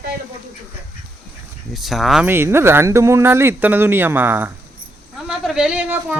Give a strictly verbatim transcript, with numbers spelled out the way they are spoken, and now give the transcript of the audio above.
போட்டு வச்சிருக்கேன். சாமி, இன்னும் ரெண்டு மூணு நாள் இத்தனை துணியாம்மா? ஆமா, அப்புறம் வெளியே எங்க.